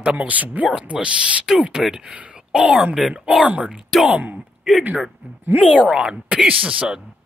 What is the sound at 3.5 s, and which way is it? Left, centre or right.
Speech, right.